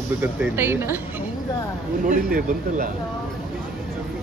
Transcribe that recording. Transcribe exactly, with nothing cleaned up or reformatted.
ಹೋಗ್ಬೇಕಂತ ಇಲ್ಲಿ. ನೋಡಿಲ್ಲಿ ಬಂತಲ್ಲ.